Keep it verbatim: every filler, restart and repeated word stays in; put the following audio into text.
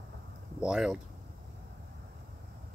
Wild.